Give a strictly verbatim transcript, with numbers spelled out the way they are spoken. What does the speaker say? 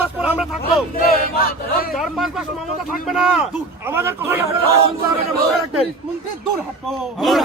মাস পর আমরা থাকবো, চার পাঁচ মাস মমতা থাকবে না। আমাদের কথা আপনারা শুনতে হবে, এটা মাথায় রাখবেন। মন্ত্রী দূর হটো।